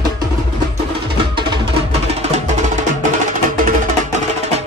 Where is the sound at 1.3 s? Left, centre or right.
Right.